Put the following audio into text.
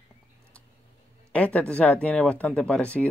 Esta, o sea, tiene bastante parecido.